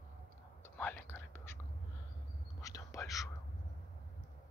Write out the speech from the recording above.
Это маленькая рыбешка. Мы ждем большую.